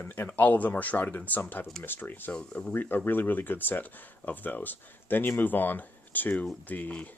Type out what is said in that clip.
And all of them are shrouded in some type of mystery. So a really, really good set of those. Then you move on to the